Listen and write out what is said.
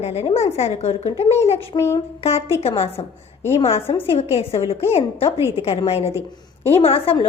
ఉండాలని మనసారా కోరుకుంటూ మీ లక్ష్మి. కార్తీక మాసం. ఈ మాసం శివకేశవులకు ఎంతో ప్రీతికరమైనది. ఈ మాసంలో